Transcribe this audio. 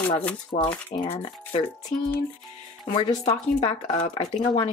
11, 12, and 13. And we're just stocking back up. I think I want